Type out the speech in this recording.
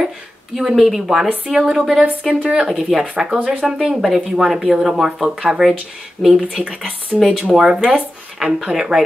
You would maybe want to see a little bit of skin through it, like if you had freckles or something, but if you want to be a little more full coverage, maybe take like a smidge more of this and put it right